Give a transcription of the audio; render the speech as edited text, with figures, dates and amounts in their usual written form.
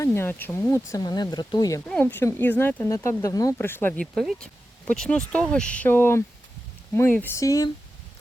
Чому це мене дратує? Ну, в общем, і знаєте, не так давно прийшла відповідь. Почну з того, що ми всі.